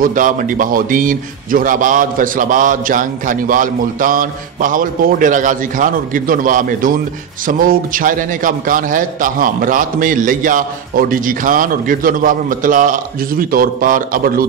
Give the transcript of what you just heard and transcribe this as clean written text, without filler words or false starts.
गोदा, मंडी बहाउद्दीन, जोहराबाद, फैसलाबाद, जंग, खानीवाल, मुल्तान, बहावलपुर, डेरा गाजी खान और गिरदोनवा में धुंध स्मोक छाए रहने का इम्कान है। ताहम रात में लिया और डीजी खान और गिरदोनवा में मतला जुज़वी तौर पर अबरलूद।